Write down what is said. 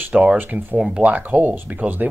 Stars can form black holes because they